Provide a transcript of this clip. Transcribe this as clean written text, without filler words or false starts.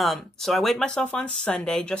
So I weighed myself on Sunday just